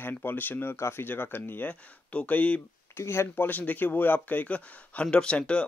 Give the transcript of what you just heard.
Hand pollination काफ़ी जगह करनी है। तो कई, क्योंकि हैंड पॉलिनेशन देखिए वो आपका एक 100%